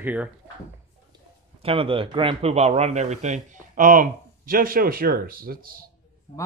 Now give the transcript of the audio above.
Here, kind of the grand poobah running everything. Joe, show us yours. It's